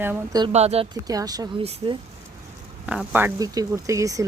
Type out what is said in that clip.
আমাদের বাজার থেকে আসা হয়েছে, পাট বিক্রি করতে গেছিল।